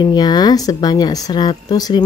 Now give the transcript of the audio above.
Ya, sebanyak 150